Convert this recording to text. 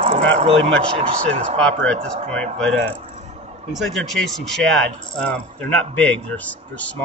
They're not really much interested in this popper at this point, but looks like they're chasing shad. They're not big, they're small.